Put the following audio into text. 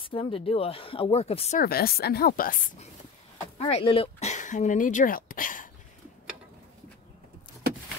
Them to do a work of service and help us. All right, Lulu, I'm going to need your help.